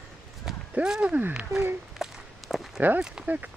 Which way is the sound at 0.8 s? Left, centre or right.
Centre.